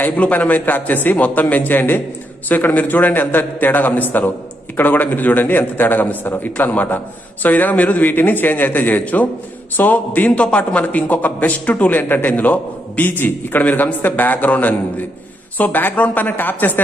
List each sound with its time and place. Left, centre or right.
0.1 s a man's voice: centre